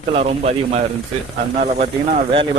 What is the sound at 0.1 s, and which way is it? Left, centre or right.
Speech, right.